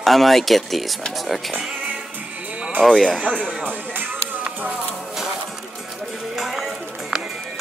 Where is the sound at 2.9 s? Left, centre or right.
Centre.